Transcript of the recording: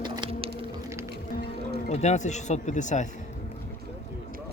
11 650.